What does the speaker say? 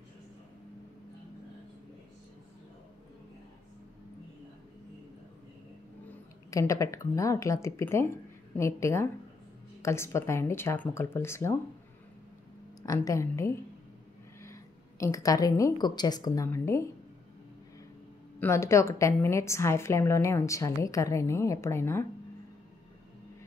గంట పెట్టకుండా అట్లా తిప్పితే నీట్గా కలిసిపోతాయండి చేప ముక్కలు పులుసులో. అంతే అండి. ఇంకా కర్రీని కుక్ చేసుకుందామండి. మొదట ఒక 10 మినిట్స్ హై ఫ్లేమ్లోనే ఉంచాలి కర్రీని ఎప్పుడైనా.